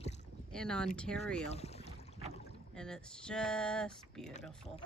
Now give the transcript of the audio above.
in Ontario, and it's just beautiful.